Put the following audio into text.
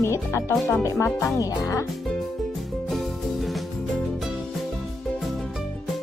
Menit atau sampai matang ya.